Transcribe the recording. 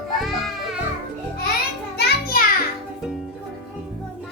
And Dania.